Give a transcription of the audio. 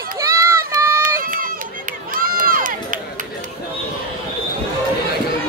Yeah, Nate!